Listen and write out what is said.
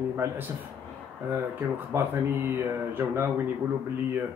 مع الأسف كانوا اخبار ثاني جونا وين يقولوا باللي.